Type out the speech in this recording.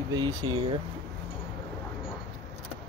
These here.